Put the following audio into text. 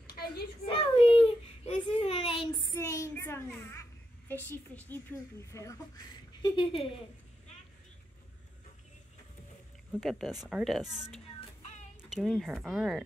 Zoe, this is an insane song. Fishy, fishy, poopy poo. Look at this artist doing her art.